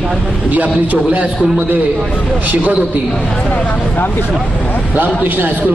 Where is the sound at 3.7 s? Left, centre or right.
Left.